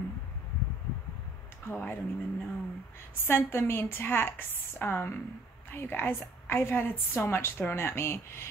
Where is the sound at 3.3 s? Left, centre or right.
Left.